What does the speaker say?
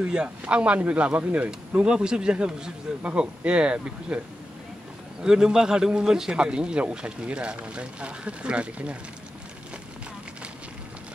गैया। आं मानि बेग लाबोआखै नै। नङा, फैसा बियाखै आं, बेखौसो बिदों। माखौ? ए बेखौसो। होनो बाखादोंमोन मानसियानो। पाब्लिकनि गेजेराव असाइस नुयोरा, बांद्राय खुला देखायनाङा।